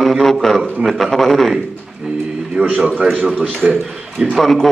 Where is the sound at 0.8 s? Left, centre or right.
Centre.